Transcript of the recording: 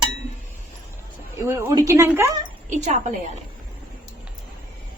ఉడికినాక ఈ చేపలు వేయాలి.